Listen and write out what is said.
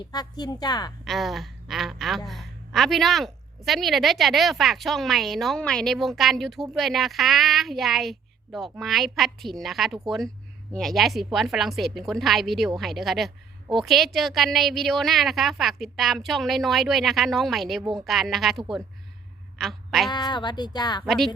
พักทินจ้า เออเอาเอา จ้า เอาพี่น้องสันมีเลยเด้อจ้าเด้อฝากช่องใหม่น้องใหม่ในวงการ YouTube ด้วยนะคะ ยายดอกไม้พัดถิ่นนะคะ ทุกคนเนี่ยยายสีพวนฝรั่งเศสเป็นคนไทยวิดีโอให้เด้อค่ะเด้อโอเค เจอกันในวิดีโอหน้านะคะ ฝากติดตามช่องน้อยๆด้วยนะคะ น้องใหม่ในวงการนะคะ ทุกคนเอาไป จ้าหวัดดีจ้า หวัดดี